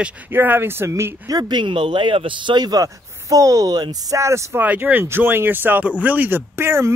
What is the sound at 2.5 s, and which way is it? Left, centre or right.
Speech, right.